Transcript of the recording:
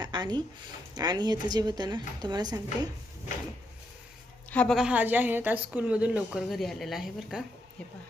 आणि आणि ह्याचं जे होतं ना, तुम्हाला सांगते. हा बघा, हा जे आहे ना, आज स्कूलमधून लवकर घरी आलेला आहे बरं का. हे पहा.